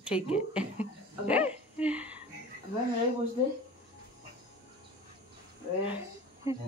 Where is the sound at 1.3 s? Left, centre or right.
Centre.